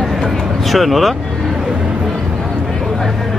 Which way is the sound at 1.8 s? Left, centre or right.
Right.